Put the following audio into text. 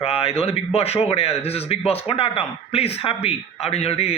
இது வந்து Bigg Boss show கிடையாது, this is Bigg Boss கொண்டாட்டம், ப்ளீஸ் ஹாப்பி அப்படின்னு சொல்லிட்டு.